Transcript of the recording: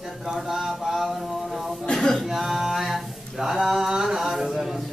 త్రోటా పావనో నమో.